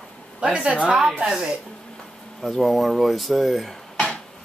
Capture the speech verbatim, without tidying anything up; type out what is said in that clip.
That's Look at the top of nice. it. That's what I want to really say.